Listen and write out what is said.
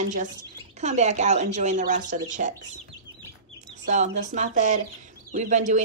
Just come back out and join the rest of the chicks. So this method, we've been doing